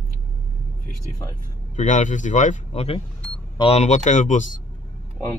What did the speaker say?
55. 355? Okay. On what kind of boost?